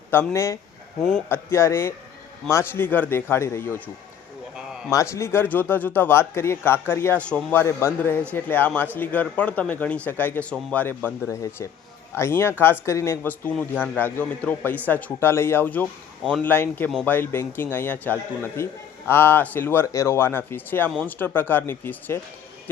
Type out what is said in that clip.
તમને હું અત્યારે માછલીઘર દેખાડી રહ્યો છું. માછલીઘર જોતાં જોતાં વાત કરીએ, કાંકરિયા સોમવારે બંધ રહે છે, એટલે આ માછલીઘર પણ તમે ગણી શકાય કે સોમવારે બંધ રહે છે. અહીંયા ખાસ કરીને એક વસ્તુનું ધ્યાન રાખજો મિત્રો, પૈસા છૂટા લઈ આવજો. ઓનલાઈન કે મોબાઈલ બેન્કિંગ અહીંયા ચાલતું નથી. આ સિલ્વર એરોવાના ફિશ છે, આ મોન્સ્ટર પ્રકારની ફિશ છે.